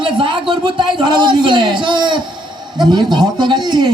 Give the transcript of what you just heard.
যা করবো তাই ধরা পড়বি বলে। সাহেব, এ ঘটক আছে।